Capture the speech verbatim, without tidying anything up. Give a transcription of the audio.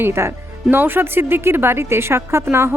তার। নওশাদ সিদ্দিকীর বাড়িতে সাক্ষাৎ না।